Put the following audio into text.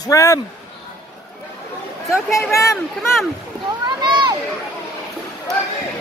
Rem! It's okay, Rem. Come on. Go, Remy!